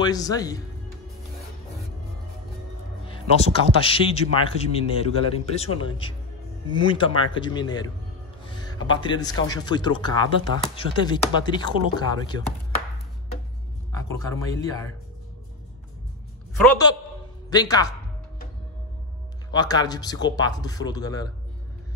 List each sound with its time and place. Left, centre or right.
0.0 s speech: centre
3.1 s a man's voice: centre
13.9 s speech: centre
16.5 s speech: centre
19.5 s speech: centre